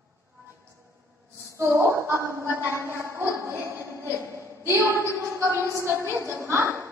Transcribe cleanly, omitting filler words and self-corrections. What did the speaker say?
सो अब हम बताएंगे आपको they and them. दे और देम हम कब यूज करते हैं? जब हम